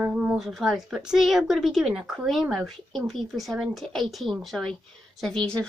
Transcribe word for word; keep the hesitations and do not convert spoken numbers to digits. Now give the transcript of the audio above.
More subscribers. But today I'm going to be doing a career mode in FIFA seventeen, eighteen, sorry. So if you